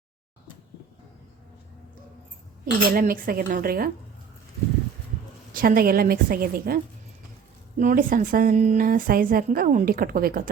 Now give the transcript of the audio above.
ಈಗೆಲ್ಲ ಮಿಕ್ಸ್ ಆಗ್ಯದ ನೋಡ್ರಿ. ಈಗ ಚೆಂದಾಗೆಲ್ಲ ಮಿಕ್ಸ್ ಆಗ್ಯದ. ಈಗ ನೋಡಿ, ಸಣ್ಣ ಸಣ್ಣ ಸೈಜ್ ಹಂಗೆ ಉಂಡೆ ಕಟ್ಕೋಬೇಕಾಗ್ತದೆ.